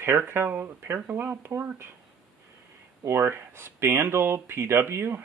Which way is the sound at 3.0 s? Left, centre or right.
Right.